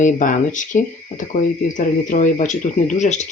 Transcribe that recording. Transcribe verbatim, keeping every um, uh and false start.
Баночки, отакої півтора літрової, бачу, тут не дуже аж.